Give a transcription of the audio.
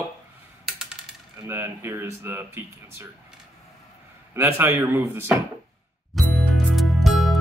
And then here is the peak insert. And that's how you remove the seal.